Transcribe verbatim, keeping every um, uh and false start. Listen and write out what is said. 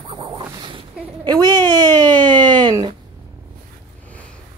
I win!